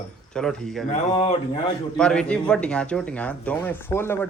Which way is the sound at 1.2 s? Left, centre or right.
Left.